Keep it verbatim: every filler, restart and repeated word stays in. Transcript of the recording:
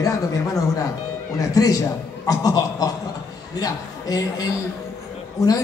Mi hermano es una, una estrella. Mirá, eh, el, una vez.